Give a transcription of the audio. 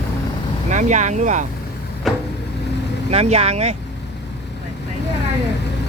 น้ำยางหรือเปล่า น้ำยางไหม นี่อะไรเนี่ย